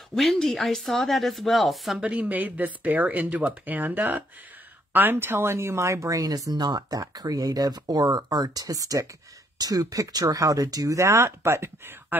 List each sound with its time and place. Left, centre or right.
0.1 s speech: centre
2.0 s speech: centre